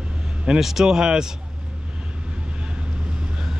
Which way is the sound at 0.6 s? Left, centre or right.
Centre.